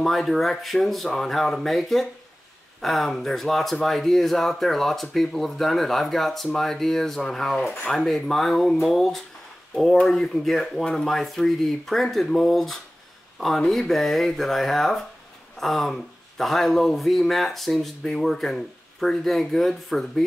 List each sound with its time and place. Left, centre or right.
0.0 s speech: centre